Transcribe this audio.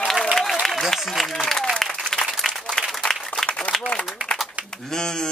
Merci Dominique.